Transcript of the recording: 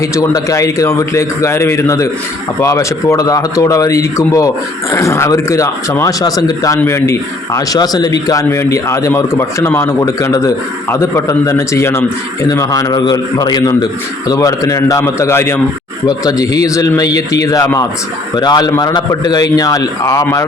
ദാഹിച്ചുകൊണ്ടൊക്കെ ആയിരിക്കും വീട്ടിലേക്ക് കയറി വരുന്നത്. അപ്പോൾ ആ വിശപ്പോടെ ദാഹത്തോടെ അവർ ഇരിക്കുമ്പോൾ അവർക്ക് സമാശ്വാസം കിട്ടാൻ വേണ്ടി, ആശ്വാസം ലഭിക്കാൻ വേണ്ടി ആദ്യം അവർക്ക് ഭക്ഷണമാണ് കൊടുക്കേണ്ടത്. അത് പെട്ടെന്ന് തന്നെ ചെയ്യണം എന്ന് മഹാനവർകൾ പറയുന്നുണ്ട്. അതുപോലെ തന്നെ രണ്ടാമത്തെ കാര്യം, വത്തജ്ഹീസുൽ മയ്യിത്തി ഇദാ മാത്. ഒരാൾ മരണപ്പെട്ട് കഴിഞ്ഞാൽ ആ